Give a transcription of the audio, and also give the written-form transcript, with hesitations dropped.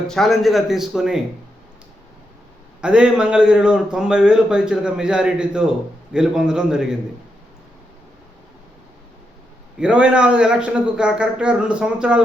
ఛాలెంజ్గా తీసుకొని అదే మంగళగిరిలో 90,000 పైచిలుక మెజారిటీతో గెలుపొందడం జరిగింది. 24 ఎలక్షన్కు కరెక్ట్గా 2 సంవత్సరాల.